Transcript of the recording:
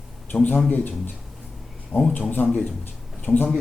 정수 한 개의 정제. 정수 한 개의 정제. 정수 한 개의.